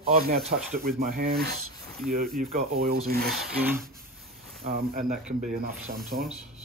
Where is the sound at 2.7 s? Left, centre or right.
Right.